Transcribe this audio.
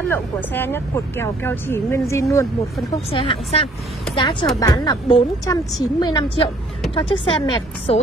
Chất lượng của xe nhé, cột kèo keo chỉ nguyên zin luôn, một phân khúc xe hạng sang. Giá chào bán là 495 triệu cho chiếc xe mẹt số.